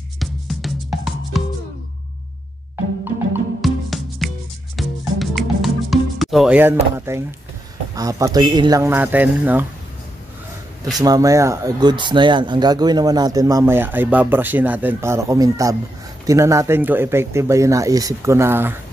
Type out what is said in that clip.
So ayan mga teng, patuyuin lang natin, no? Tapos mamaya goods na yan. Ang gagawin naman natin mamaya ay babrushin natin para kumintab. Tingnan natin kung effective ba yung naisip ko na.